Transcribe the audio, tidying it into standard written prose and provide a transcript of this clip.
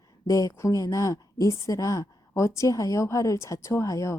내 궁에나 있으라. 어찌하여 화를 자초하여.